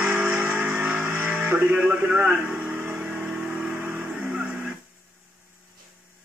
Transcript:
Pretty good looking run.